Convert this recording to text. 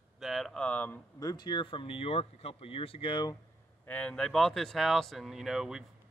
That moved here from New York a couple years ago, and they bought this house, and you know, we've